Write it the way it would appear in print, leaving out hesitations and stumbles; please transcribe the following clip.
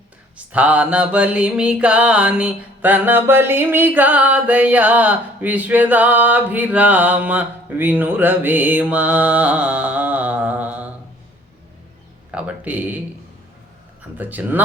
స్థాన బలిమి కాని తన బలిమి కాదయా విశ్వదాభిరామ వినురవేమా. కాబట్టి అంత చిన్న.